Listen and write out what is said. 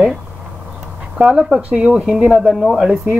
ಕಾಲಪಕ್ಷಿಯು ಹಿಂದಿನದನ್ನು ಅಳಿಸಿ.